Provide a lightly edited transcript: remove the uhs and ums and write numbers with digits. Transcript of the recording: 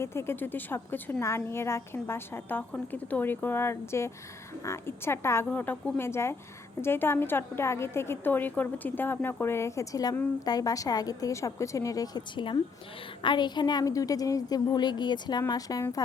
থেকে যদি সব কিছু না নিয়ে রাখেন বাসায়, তখন কিন্তু তৈরি করার যে ইচ্ছাটা, আগ্রহটা কমে যায়। যেহেতু আমি চটপটি আগে থেকে তৈরি করব চিন্তা ভাবনা করে রেখেছিলাম, তাই বাসায় আগে থেকে সব কিছু এনে রেখেছিলাম। আর এখানে আমি দুইটা জিনিস দিয়ে ভুলে গিয়েছিলাম, আসলে আমি।